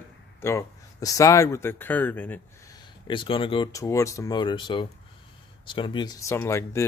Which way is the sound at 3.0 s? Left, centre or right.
Left.